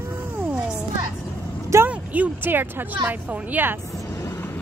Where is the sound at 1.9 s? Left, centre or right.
Right.